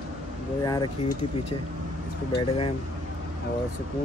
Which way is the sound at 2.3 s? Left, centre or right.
Centre.